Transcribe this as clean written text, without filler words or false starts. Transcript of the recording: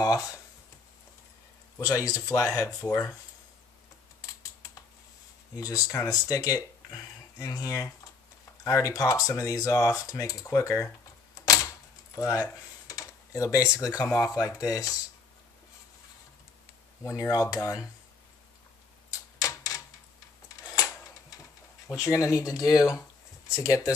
Off, which I used a flathead for. You just kind of stick it in here. I already popped some of these off to make it quicker, but it'll basically come off like this when you're all done. What you're going to need to do to get this